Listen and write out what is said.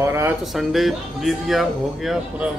और आज तो संडे बीत गया, हो गया पूरा।